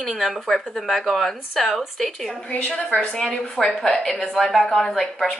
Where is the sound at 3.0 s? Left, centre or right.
Centre.